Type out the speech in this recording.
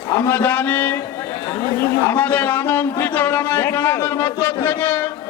আমরা জানি আমাদের আমন্ত্রিত ওলামায়ে কেরামের মধ্য থেকে।